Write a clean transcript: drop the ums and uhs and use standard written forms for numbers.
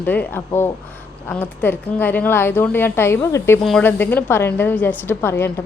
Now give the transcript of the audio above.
അപ്പോൾ അങ്ങനത്തെ തിരക്കും കാര്യങ്ങളായതുകൊണ്ട് ഞാൻ ടൈം കിട്ടിയപ്പോൾ നിങ്ങളോട് എന്തെങ്കിലും പറയണ്ടതെന്ന് വിചാരിച്ചിട്ട് പറയാനുണ്ട്.